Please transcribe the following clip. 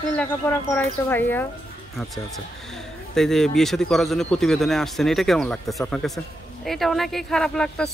লেখাপড়া করাইতো ভাইয়া। আচ্ছা আচ্ছা, তাই যে বিয়ে শাদী করার জন্য প্রতিবেদনে আসছেন, এটা কেমন লাগতেছে আপনার কাছে? এটা অনেকেই খারাপ লাগতেছে।